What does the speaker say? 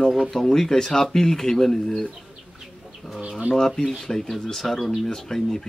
Nogo tongwi kaisa appeal khaimani je, ano appeal khlaikha je sir Animesh phaini.